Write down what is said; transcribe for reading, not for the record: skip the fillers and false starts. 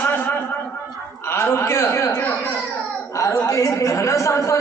आरोग्य, आरोग्य ही धनसंपदा.